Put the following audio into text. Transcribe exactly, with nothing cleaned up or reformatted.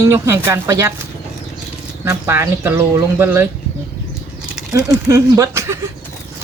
ยุคแห่งการประหยัด น้ำปลานี่กะโลลงเบิดเลย อื้อเบิด